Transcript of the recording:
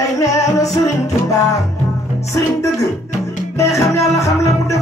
Nee na Sëriñ Tuuba, sëriñ dëgg day xam Yàlla, xam la mu def.